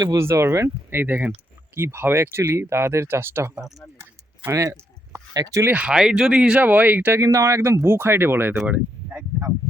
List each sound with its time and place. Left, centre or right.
0.2 s speech: right
1.7 s speech: right
3.5 s speech: centre
4.5 s a sound: right
5.3 s speech: right
5.7 s speech: centre
6.6 s speech: right
7.2 s speech: right
8.5 s speech: right